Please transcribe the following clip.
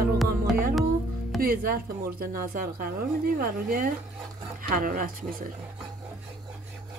روغن مایع رو توی ظرف مورد نظر قرار می‌دیم و روی حرارت می‌ذاریم.